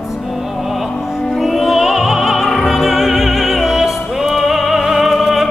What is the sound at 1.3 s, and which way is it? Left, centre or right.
Opera, centre.